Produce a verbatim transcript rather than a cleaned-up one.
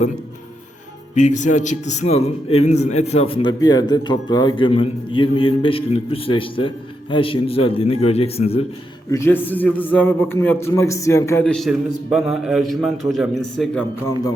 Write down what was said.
Bilgisayar çıktısını alın. Evinizin etrafında bir yerde toprağa gömün. yirmi yirmi beş günlük bir süreçte her şeyin düzeldiğini göreceksinizdir. Ücretsiz yıldızname bakımı yaptırmak isteyen kardeşlerimiz bana Ercüment Hocam Instagram kanalından